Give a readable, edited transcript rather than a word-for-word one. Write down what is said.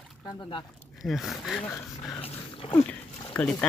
Kan banda. Kulit.